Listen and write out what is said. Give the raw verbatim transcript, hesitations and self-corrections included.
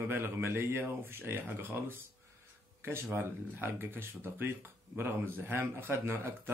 مبالغ مالية ومفيش أي حاجة خالص. كشف على الحاجة كشف دقيق برغم الزحام، أخدنا أكتر.